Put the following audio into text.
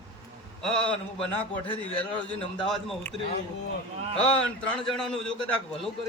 અન હું બના કોઠેથી વેલાળો જઈને અમદાવાદમાં ઉતર્યું. અન ત્રણ જણાનું જો કદાચ ભલું કરી.